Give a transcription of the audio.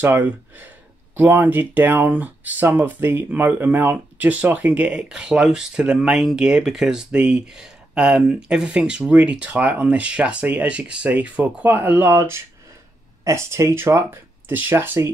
So grinded down some of the motor mount just so I can get it close to the main gear, because the everything's really tight on this chassis. As you can see, for quite a large ST truck, the chassis